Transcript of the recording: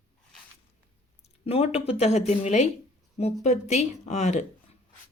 Note புத்தகத்தின் விலை 36.